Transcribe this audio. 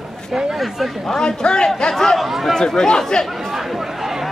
All right, turn it. That's it. That's it, right Cross it.